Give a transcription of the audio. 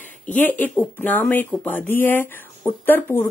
ये एक उपनाम, एक उपाधि है। उत्तर पूर्व।